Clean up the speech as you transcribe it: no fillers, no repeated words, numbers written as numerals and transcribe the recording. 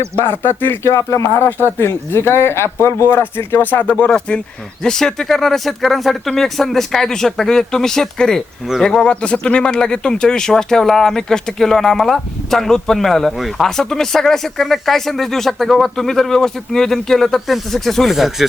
भारतातील किंवा आपल्या महाराष्ट्रातील जे काही ॲपल बोर असतील किंवा साधं बोर असतील, जे शेती करणाऱ्या शेतकऱ्यांसाठी तुम्ही एक संदेश काय देऊ शकता की एक तुम्ही शेतकरी आहे. एक बाबा तसं तुम्ही म्हणला की तुमचा विश्वास ठेवला, आम्ही कष्ट केलो आणि आम्हाला चांगलं उत्पन्न मिळालं, असं तुम्ही सगळ्या शेतकऱ्यांना काय संदेश देऊ शकता की बाबा तुम्ही जर व्यवस्थित नियोजन केलं तर त्यांचं सक्सेस होईल का? सक्सेस.